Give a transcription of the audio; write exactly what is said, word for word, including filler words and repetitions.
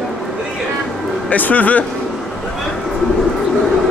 Es fünf.